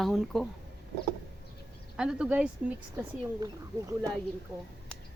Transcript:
Ahon ko. Ano to guys, mix kasi yung gugulayin ko.